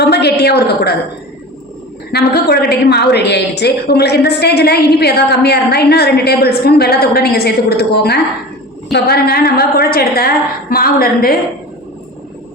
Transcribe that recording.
ரொம்ப கெட்டியாகவும் இருக்கக்கூடாது. நமக்கு கொழுக்கட்டைக்கு மாவு ரெடி ஆயிடுச்சு. உங்களுக்கு இந்த ஸ்டேஜில் இனிப்பு ஏதாவது கம்மியாக இருந்தால் இன்னும் 2 டேபிள் ஸ்பூன் வெல்லத்தை கூட நீங்கள் சேர்த்து கொடுத்துக்கோங்க. இப்போ பாருங்கள், நம்ம குழச்சி எடுத்த மாவுலேருந்து.